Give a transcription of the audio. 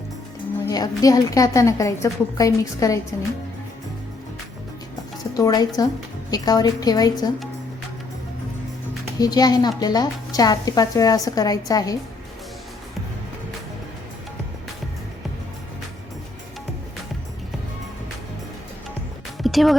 त्यामुळे हे अगदी हलक्या हाताने करायचं, खूप काही मिक्स करायचं नाही. असं तोडायचं, एकावर एक ठेवायचं. हे जे आहे ना आपल्याला 4 ते 5 वेळा असं करायचं आहे. इथे बघा.